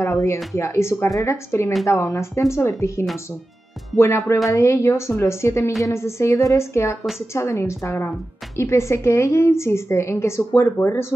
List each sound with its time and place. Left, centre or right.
0.0 s a woman's voice: left
7.0 s a woman's voice: centre
7.3 s a woman's voice: left